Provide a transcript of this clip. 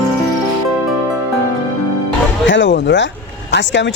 hello বন্ধুরা, আজকে আমি